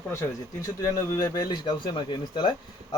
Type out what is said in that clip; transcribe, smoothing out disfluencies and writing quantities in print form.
Sari 393/42 Gausia market নিচতলায়।